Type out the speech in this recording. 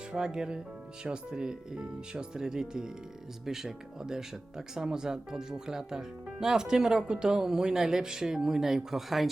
Szwagier siostry Rity Zbyszek odeszedł tak samo po 2 latach. No a w tym roku to mój najlepszy, mój najukochańszy.